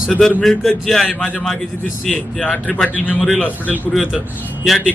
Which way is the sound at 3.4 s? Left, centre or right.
Left.